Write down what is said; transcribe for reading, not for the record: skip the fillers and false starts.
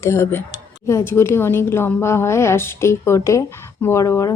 হবে। গাছগুলি অনেক লম্বা হয় আর স্টিক ওঠে বড় বড়।